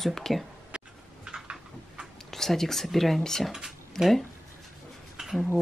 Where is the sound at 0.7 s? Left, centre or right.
Centre.